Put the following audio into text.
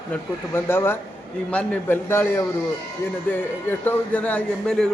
ನಡ್ಕೋತ ಬಂದಾವ. ಈ ಮೊನ್ನೆ ಬೆಲ್ದಾಳಿ ಅವರು ಏನಿದೆ, ಎಷ್ಟೋ ಜನ MLA.